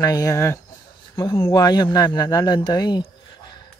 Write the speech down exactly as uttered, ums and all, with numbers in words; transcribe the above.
Này mới hôm qua với hôm nay mình đã lên tới.